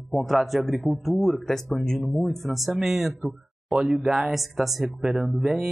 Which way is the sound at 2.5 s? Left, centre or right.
Centre.